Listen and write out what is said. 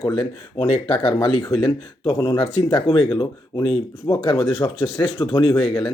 করলেন, অনেক টাকার মালিক হইলেন। তখন ওনার চিন্তা কমে গেল, উনি মক্কার মধ্যে সবচেয়ে শ্রেষ্ঠ ধনী হয়ে গেলেন।